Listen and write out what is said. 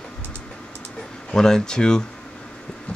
192.